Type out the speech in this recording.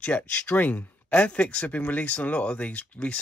Jetstream. Airfix have been releasing a lot of these recently.